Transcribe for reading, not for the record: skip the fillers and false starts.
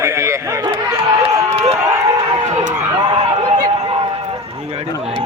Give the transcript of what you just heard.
दी है।